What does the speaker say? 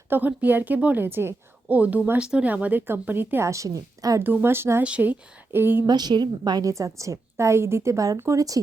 তখন পিয়ারকে বলে যে ও 2 মাস ধরে আমাদের কোম্পানিতে আসেনি, আর 2 মাস না এসেই এই মাসের মাইনে চাচ্ছে, তাই দিতে বারণ করেছি।